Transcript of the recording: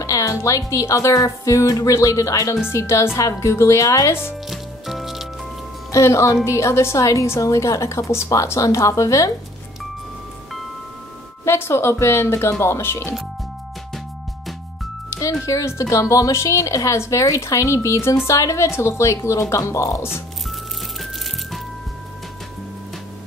And like the other food-related items, he does have googly eyes. And on the other side, he's only got a couple spots on top of him. Next, we'll open the gumball machine. And here's the gumball machine. It has very tiny beads inside of it to look like little gumballs.